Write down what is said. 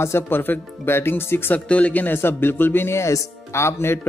से perfect batting सीख सकते हो, लेकिन ऐसा बिल्कुल भी नहीं है। आप नेट।